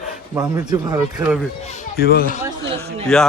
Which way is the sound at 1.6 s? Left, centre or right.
Left.